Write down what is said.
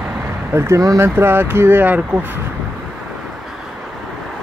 Él tiene una entrada aquí de arcos.